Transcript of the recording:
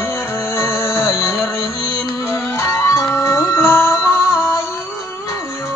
เรื่อยริน ฝูงปลาว่าย อยู่